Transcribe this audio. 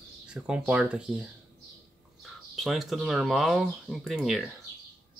Se comporta aqui. Opções tudo normal, imprimir.